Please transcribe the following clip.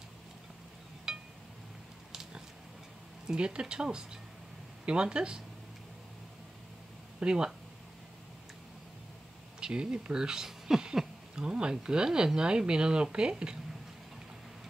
Get the toast. You want this? What do you want? Jeepers. Oh my goodness, now you're being a little pig.